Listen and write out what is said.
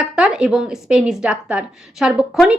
Doctor এবং Spanish doctor. সার্বক্ষণিক।